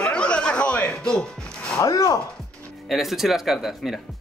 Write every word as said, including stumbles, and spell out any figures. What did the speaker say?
No me lo has dejado ver, tú. ¡Hala! El estuche y las cartas, mira.